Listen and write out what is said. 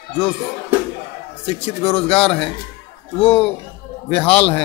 जो शिक्षित बेरोजगार हैं वो बेहाल हैं।